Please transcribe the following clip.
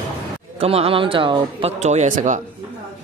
咁啊，啱啱就畢咗嘢食啦。